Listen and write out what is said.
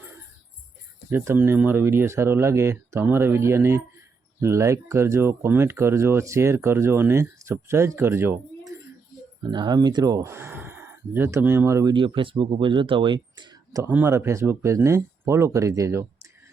જો તમને અમારો વિડીયો સારો લાગે તો અમારા વિડીયોને લાઈક કરજો, કોમેન્ટ કરજો, શેર કરજો અને સબસ્ક્રાઈબ કરજો. અને હા મિત્રો, જો તમે અમારો વિડીયો ફેસબુક ઉપર જોતા હોય તો અમારા ફેસબુક પેજને ફોલો કરી દેજો.